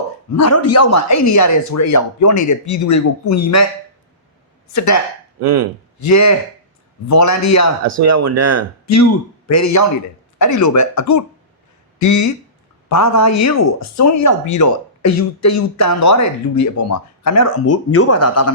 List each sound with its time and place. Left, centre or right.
0.3 s speech: left
4.7 s speech: left
5.4 s speech: right
6.0 s speech: left
7.9 s speech: right
8.9 s speech: left